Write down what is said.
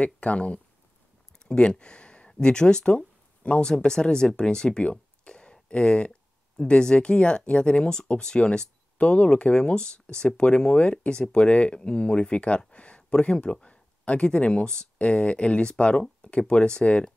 Canon. Bien, dicho esto, vamos a empezar desde el principio. Desde aquí ya tenemos opciones. Todo lo que vemos se puede mover y se puede modificar. Por ejemplo, aquí tenemos el disparo, que puede ser